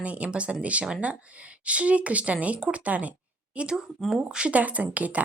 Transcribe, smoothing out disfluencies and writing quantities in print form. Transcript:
ಎಂಬ ಸಂದೇಶವನ್ನು ಶ್ರೀಕೃಷ್ಣನೇ ಕೊಡ್ತಾನೆ. ಇದು ಮೋಕ್ಷದ ಸಂಕೇತ.